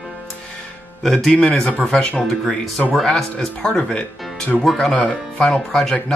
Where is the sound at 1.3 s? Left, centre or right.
Centre.